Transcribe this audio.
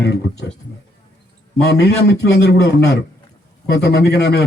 నేను గుర్తు చేస్తున్నాను. మా మీడియా మిత్రులందరూ కూడా ఉన్నారు. కొంతమందికి నా మీద